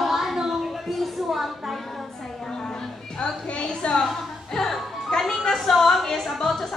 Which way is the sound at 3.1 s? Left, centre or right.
Left.